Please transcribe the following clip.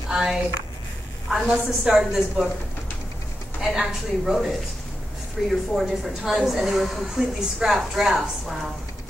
I must have started this book and actually wrote it 3 or 4 different times, and they were completely scrapped drafts. Wow.